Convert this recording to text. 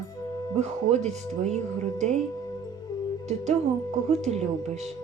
виходить з твоїх грудей до того, кого ти любиш.